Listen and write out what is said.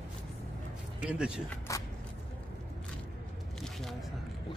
Endichi?